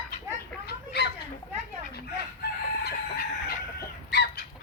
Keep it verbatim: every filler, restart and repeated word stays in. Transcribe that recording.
Gel mama mı yiyeceksiniz? Gel yavrum gel.